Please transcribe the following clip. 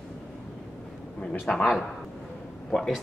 Hombre, no está mal. Buah,